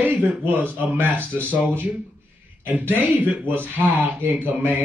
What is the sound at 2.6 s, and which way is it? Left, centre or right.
Speech, right.